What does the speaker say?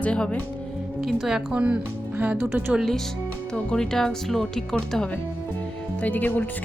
হবে, কিন্তু এখন হ্যাঁ 2:40, তো ঘড়িটা স্লো, ঠিক করতে হবে। তো এদিকে।